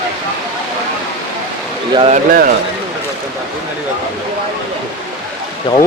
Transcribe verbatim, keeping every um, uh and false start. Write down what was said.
இங்க அண்ணா.